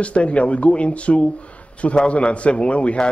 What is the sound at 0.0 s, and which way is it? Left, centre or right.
A man's voice, left.